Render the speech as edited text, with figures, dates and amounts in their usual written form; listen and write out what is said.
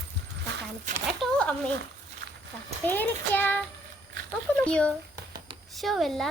കാണിച്ചു കേട്ടോ അമ്മേ. പേരയ്ക്ക നോക്കുന്നു. ഷോ.